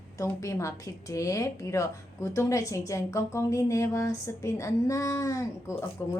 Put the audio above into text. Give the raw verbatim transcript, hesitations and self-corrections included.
သုံးပေးမှာဖြစ်တယ်ပြီးတော့ကိုသုံးတဲ့ချိန်ကျရင်ကောင်းကောင်းလေးနေပါဆံပင်အနှံ့ကိုအကုန်